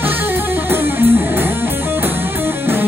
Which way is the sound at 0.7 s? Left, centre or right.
Right.